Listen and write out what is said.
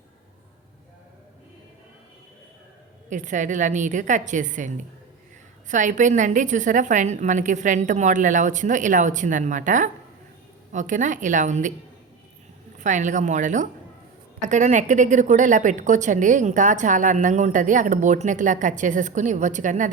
ఇటు సైడ్ ఇలా నీట్గా కట్ చేసేయండి. సో అయిపోయిందండి. చూసారా మనకి ఫ్రంట్ మోడల్ ఎలా వచ్చిందో ఇలా వచ్చిందనమాట. ఓకేనా, ఇలా ఉంది ఫైనల్గా మోడలు. అక్కడ నెక్ దగ్గర కూడా ఇలా పెట్టుకోవచ్చండి, ఇంకా చాలా అందంగా ఉంటుంది. అక్కడ బోట్ నెక్ ఇలా కట్ చేసేసుకుని ఇవ్వచ్చు, కానీ అది.